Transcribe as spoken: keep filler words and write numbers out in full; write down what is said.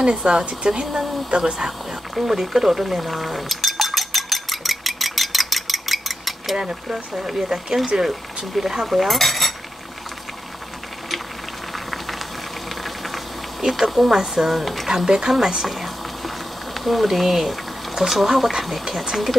안에서 직접 했는 떡을 사고요. 국물이 끓어오르면은 계란을 풀어서 위에다 끼얹을 준비를 하고요. 이 떡국 맛은 담백한 맛이에요. 국물이 고소하고 담백해요. 참기름.